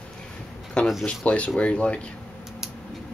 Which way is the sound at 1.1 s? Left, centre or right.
Left.